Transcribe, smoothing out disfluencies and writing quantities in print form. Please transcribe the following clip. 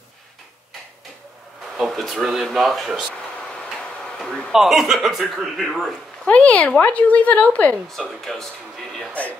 Hope it's really obnoxious. Oh, that's a creepy room. Clayton, why'd you leave it open? So the ghost can get you. Hey.